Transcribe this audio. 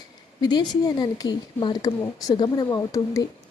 విదేశీయానానికి మార్గము సుగమనం అవుతుంది.